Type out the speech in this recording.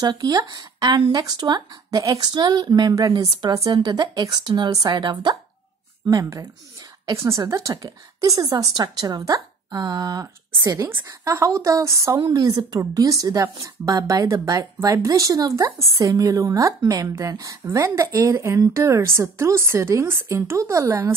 Trachea, and next one, the external membrane is present at the external side of the membrane, external side of the trachea. This is the structure of the syrinx. Now, how the sound is produced by the vibration of the semilunar membrane. When the air enters through syrinx into the lungs,